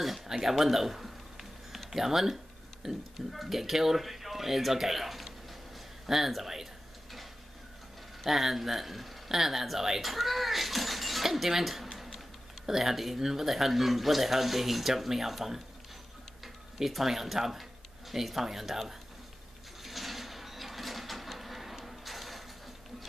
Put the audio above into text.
I got one though. Got one. Get killed. It's okay. That's alright. And that's alright. God damn it. What the hell did he jump me up from? He's probably on top. He's probably on top.